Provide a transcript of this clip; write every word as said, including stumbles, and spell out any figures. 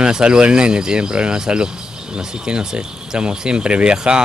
De salud el nene tiene problemas de salud, así que no sé, estamos siempre viajando.